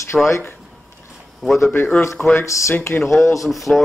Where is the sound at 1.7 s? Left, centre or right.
Left.